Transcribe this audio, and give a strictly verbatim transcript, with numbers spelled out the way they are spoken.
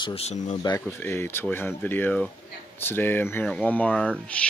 Source Cinema back with a toy hunt video. Today I'm here at Walmart.